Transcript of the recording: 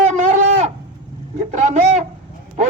मारला. मित्रांनो.